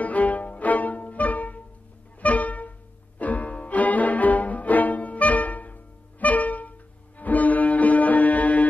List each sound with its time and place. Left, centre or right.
0.0 s music: left